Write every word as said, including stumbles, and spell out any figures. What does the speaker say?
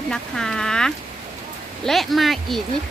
นะคะ และมาอีกนี่